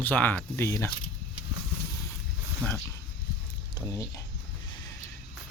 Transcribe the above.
สะอาดดีนะ นะครับ ตอนนี้